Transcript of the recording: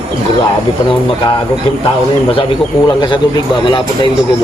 Grabe pa naman makaagok yung tao na yun. Masabi ko kulang ka sa tubig ba, malapot na yung dugo mo.